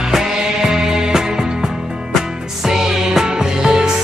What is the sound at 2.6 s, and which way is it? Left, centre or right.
Music, centre.